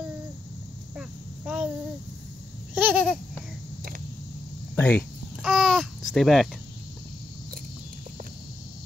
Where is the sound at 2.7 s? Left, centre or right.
Centre.